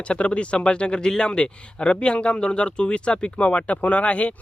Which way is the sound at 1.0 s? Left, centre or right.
Left.